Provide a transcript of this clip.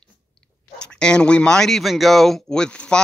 And we might even go with